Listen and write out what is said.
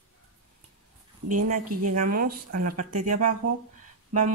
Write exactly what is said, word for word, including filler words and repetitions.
Bien, aquí llegamos a la parte de abajo. Vamos.